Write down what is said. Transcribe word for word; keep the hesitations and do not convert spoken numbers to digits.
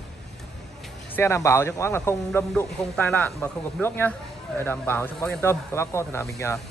Xe đảm bảo cho các bác là không đâm đụng, không tai nạn và không ngập nước nhá. Để đảm bảo cho các bác yên tâm, các bác có thể là mình.